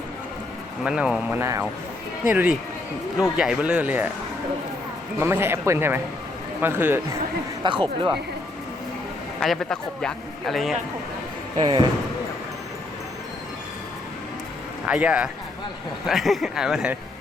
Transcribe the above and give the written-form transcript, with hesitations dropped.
มะนาวมะนาว นี่ดูดิ ลูกใหญ่เบ้อเร่อเลยอะมันไม่ใช่แอปเปิลใช่ไหม มันคือ ตะขบหรือเปล่า อาจจะเป็นตะขบยักษ์อะไรเงี้ย เออไอ้ยะ อ่านว่าอะไร